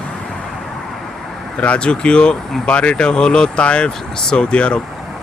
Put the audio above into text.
রাজকীয় বাড়িটা হলো তায়েফ, সৌদি আরব।